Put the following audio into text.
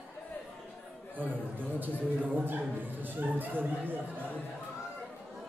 Hallo, daantjes weer de hand in de.